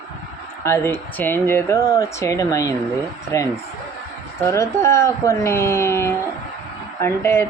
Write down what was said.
అది చేంజ్ ఏదో చేయడం అయ్యింది ఫ్రెండ్స్. తర్వాత కొన్ని అంటే.